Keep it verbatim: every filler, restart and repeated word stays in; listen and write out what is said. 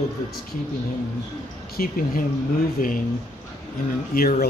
That's keeping him keeping him moving in an era.